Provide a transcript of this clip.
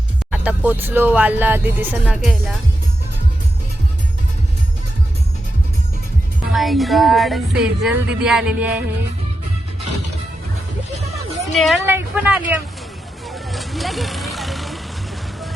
आता पोचलो वालला दिदीसना घ्यायला. माय गॉड, सेजल दिदी आलेली आहे. स्नेहल नाईक पण आली आमची.